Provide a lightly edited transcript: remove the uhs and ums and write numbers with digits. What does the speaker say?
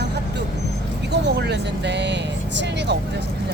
핫도그 이거 먹으려 했는데 칠리가 없대서 그냥.